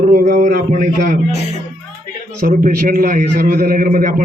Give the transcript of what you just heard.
रोगावर आपण इथं सर्व पेशंटला हे सर्वोदयनगरमध्ये आपण.